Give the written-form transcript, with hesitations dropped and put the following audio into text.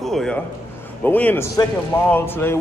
Cool, y'all. But we in the second mall today.